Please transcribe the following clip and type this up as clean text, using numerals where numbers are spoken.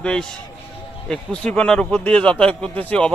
এই কুচিপানার উপর দিয়ে যাতায়াত করতেছি।